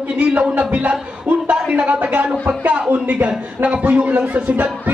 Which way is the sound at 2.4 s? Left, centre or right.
Right.